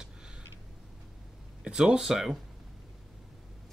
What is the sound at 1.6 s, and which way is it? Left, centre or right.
Speech, centre.